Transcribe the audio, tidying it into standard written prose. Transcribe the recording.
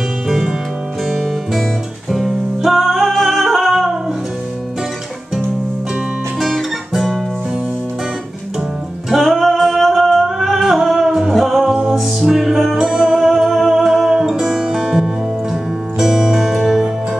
Oh, oh, sweet love.